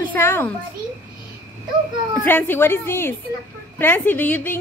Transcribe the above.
Sounds. Francie, what is this? Francie, do you think